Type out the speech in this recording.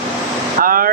আর।